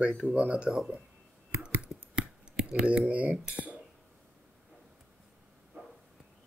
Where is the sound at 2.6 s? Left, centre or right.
Centre.